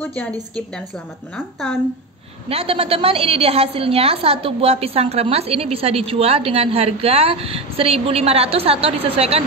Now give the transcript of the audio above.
Jangan di skip dan selamat menonton. Nah teman-teman, ini dia hasilnya. Satu buah pisang kremes ini bisa dijual dengan harga 1.500 atau disesuaikan.